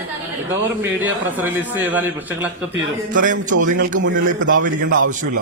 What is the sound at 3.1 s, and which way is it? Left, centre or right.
A man's voice, right.